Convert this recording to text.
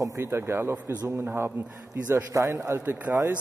Von Peter Gerloff gesungen haben, dieser steinalte Kreis.